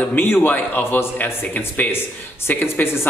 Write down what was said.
The MIUI offers as second space. Second space is